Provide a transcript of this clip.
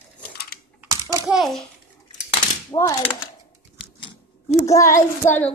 Okay. One. You guys gotta